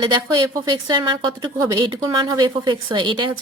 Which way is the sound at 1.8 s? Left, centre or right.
Centre.